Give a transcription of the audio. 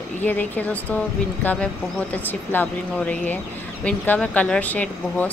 ये देखिए दोस्तों, विनका में बहुत अच्छी फ्लावरिंग हो रही है। विनका में कलर शेड बहुत